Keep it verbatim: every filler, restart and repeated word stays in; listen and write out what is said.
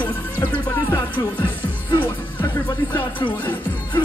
Everybody start float, float. Everybody start float.